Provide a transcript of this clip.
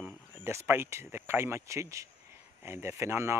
Despite the climate change and the phenomena.